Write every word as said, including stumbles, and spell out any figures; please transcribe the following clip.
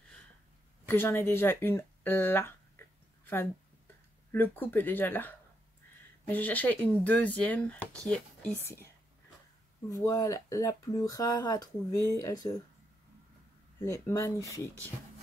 Que j'en ai déjà une là. Enfin, le coupe est déjà là. Mais je cherchais une deuxième qui est ici. Voilà, la plus rare à trouver. Elle se... Elle est magnifique.